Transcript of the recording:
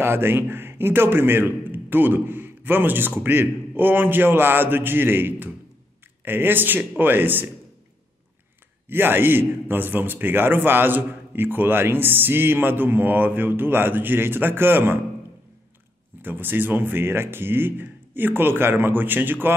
Hein? Então, primeiro de tudo, vamos descobrir onde é o lado direito. É este ou é esse? E aí, nós vamos pegar o vaso e colar em cima do móvel do lado direito da cama. Então, vocês vão ver aqui e colocar uma gotinha de cola.